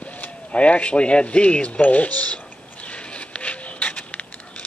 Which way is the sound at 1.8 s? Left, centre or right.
Left.